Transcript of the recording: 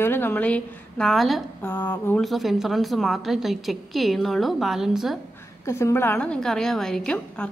നമ്മൾ ഈ 4 rules of inference മാത്രമേ ചെക്ക് ചെയ്യുന്നുള്ളൂ. ബാലൻസ് ഒക്കെ സിമ്പിളാണ്, നിങ്ങൾക്ക് അറിയാമായിരിക്കും.